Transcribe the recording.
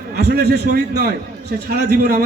আসলে সে শহীদ নয়, সে সারা জীবন।